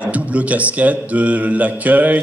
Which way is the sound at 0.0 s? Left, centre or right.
Right.